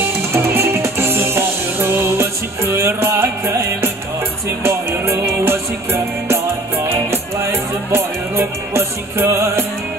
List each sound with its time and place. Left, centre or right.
0.0 s music: right